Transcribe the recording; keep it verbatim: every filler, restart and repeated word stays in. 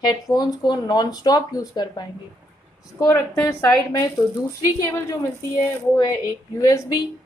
Headphones को non stop use कर पाएंगे। इसको रखते हैं साइड में। तो दूसरी केबल जो मिलती है वो है एक U S B.